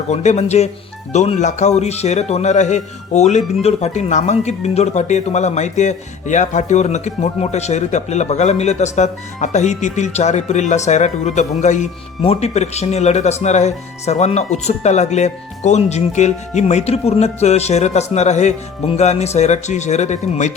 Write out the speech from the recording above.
गोंडे म्हणजे 2 लाखावरी शर्यत होणार आहे. ओले बिंजोड फाटी, नामांकित बिंजोड फाटी आहे, तुम्हाला माहिती आहे. या फाटीवर नक्कीच मोठमोठ्या शर्यती आपल्याला बघायला मिळत असतात. आता ही तेथील 4 एप्रिलला सैराट विरुद्ध भुंगा ही मोठी प्रेक्षणीय लढत असणार आहे. सर्वांना उत्सुकता लागली आहे, कोण जिंकेल. ही मैत्रीपूर्णच शर्यत असणार आहे. भुंगा आणि सैराटची शर्यत आहे ती मैत्री.